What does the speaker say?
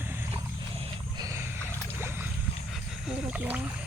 Hindi.